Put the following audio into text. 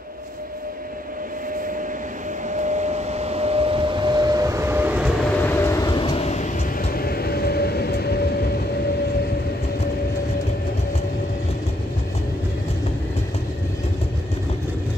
(no speech)